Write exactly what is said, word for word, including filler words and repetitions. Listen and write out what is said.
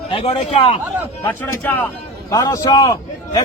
এগারো টাকা, পাঁচশো টাকা, বারোশো।